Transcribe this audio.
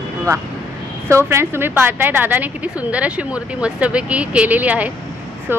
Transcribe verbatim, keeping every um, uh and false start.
वा. So friends, तुम्ही पाहताय दादाने किती सुंदर अशी मूर्ती मस्तपैकी केलेली आहे. सो.